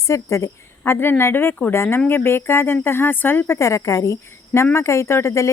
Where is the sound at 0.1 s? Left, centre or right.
Left.